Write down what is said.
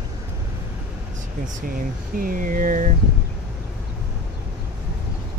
As you can see in here.